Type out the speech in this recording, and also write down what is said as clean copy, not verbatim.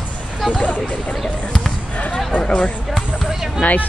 Get it, get it, get it, get it, get it. Over, over. Nice.